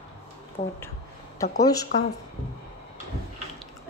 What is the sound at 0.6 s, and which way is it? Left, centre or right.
A woman's voice, left.